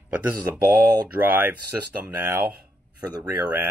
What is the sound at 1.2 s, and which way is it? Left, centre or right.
Speech, right.